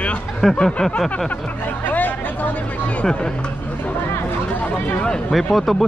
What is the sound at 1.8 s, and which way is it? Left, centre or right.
Chatter, left.